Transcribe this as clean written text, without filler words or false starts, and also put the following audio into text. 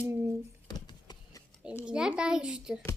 Benimkiler daha güçlü.